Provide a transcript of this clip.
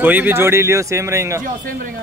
कोई भी जोड़ी लियो सेम रहेगा। जी हाँ, सेम रहेगा।